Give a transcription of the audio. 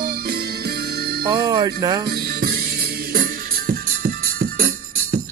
All right now.